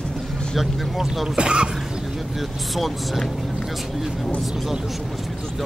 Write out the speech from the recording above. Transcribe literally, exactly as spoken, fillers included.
Як не можна розділити, поділити сонце. Ми спільно сказати, що освіта для